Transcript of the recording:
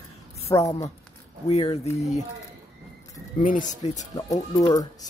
From where the mini split, the outdoor